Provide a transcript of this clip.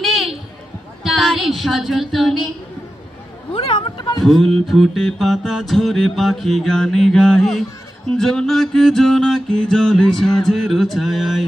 তারে সযতনে। ফুল ফুটে পাতা ঝরে পাখি গানে গাহে, জোনাক জোনাকি জলে সাঝের ছায়ায়।